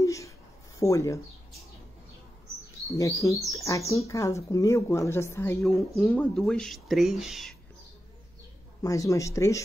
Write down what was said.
Folhas. E aqui em casa comigo, ela já saiu uma, duas, três. Mais umas três.